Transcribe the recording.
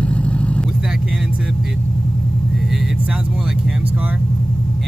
With that cannon tip, it sounds more like Cam's car.